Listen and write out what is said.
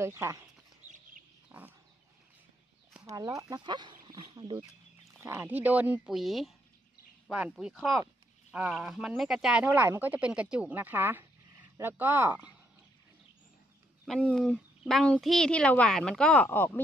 ยค่ะ พาเลาะนะคะ ดู ค่ะที่โดนปุ๋ย หว่านปุ๋ยคอก มันไม่กระจายเท่าไหร่มันก็จะเป็นกระจุกนะคะ แล้วก็ มันบางที่ที่เราหว่านมันก็ออกไม่